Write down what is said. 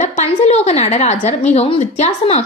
பஞ்சலோக நடராஜர் மிகவும் வித்தியாசமாக